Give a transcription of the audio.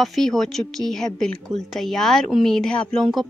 Coffee हो चुकी है बिल्कुल तैयार। उम्मीद है आप लोगों को।